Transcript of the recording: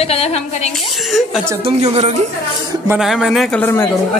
Colour हम करेंगे। अच्छा तुम क्यों करोगी? बनाया मैंने, कलर मैं करूँगा।